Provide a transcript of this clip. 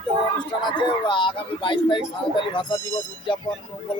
অনুষ্ঠান আছে আগামী 22 তারিখ সাঁওতালি ভাষা দিবস উদযাপন।